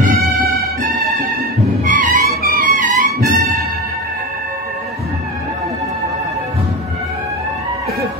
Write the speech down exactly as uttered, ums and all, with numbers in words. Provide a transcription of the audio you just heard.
(no speech)